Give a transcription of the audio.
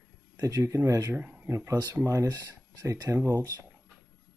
that you can measure, plus or minus, say 10 volts.